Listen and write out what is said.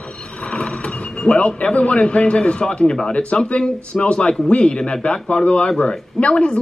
Well, everyone in Paignton is talking about it. Something smells like weed in that back part of the library. No one has